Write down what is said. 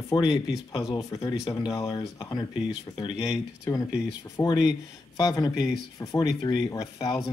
A 48-piece puzzle for $37, 100 piece for $38, 200 piece for $40, 500 piece for $43, or 1,000